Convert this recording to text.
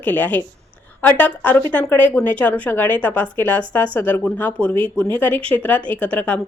केले आहे. अटक आरोपितांकडे गुन्ह्याच्या अनुषंगाने तपास केला असता सदर गुन्हा पूर्वी गुन्हेगारी क्षेत्रात एकत्र काम.